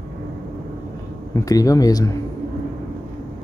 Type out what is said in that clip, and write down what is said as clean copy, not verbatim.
Incrível mesmo.